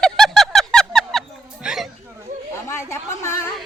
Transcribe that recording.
అమ్మా చెప్పమ్మా.